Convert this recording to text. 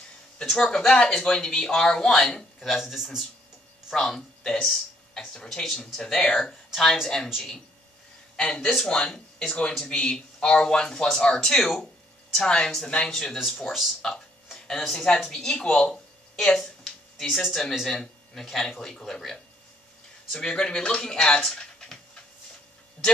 The torque of that is going to be R1, because that's the distance from this axis of rotation to there, times mg. And this one is going to be R1 plus R2 times the magnitude of this force up. And those things have to be equal if the system is in mechanical equilibrium. So we are going to be looking at